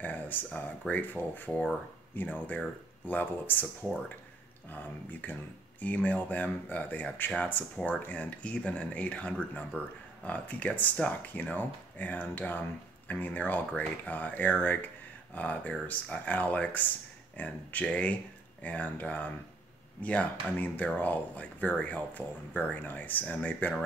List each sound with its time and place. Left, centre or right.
0.0 s speech: left
4.6 s speech: left